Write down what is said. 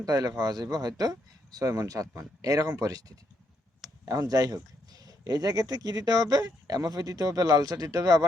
তাহলে পাওয়া যাবে হয়তো 6 মণ 7 মণ, এরকম পরিস্থিতি। এখন যাই হোক, এই জায়গাতে কি দিতে হবে? এমওপি দিতে হবে, লাল সার দিতে হবে। আবার।